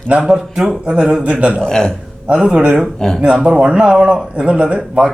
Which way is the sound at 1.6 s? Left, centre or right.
Centre.